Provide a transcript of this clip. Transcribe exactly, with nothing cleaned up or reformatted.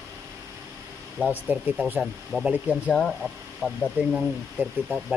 Plus thirty thousand. Babalik yan siya at pagdating ng thirty thousand.